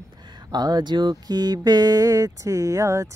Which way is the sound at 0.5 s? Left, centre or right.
Right.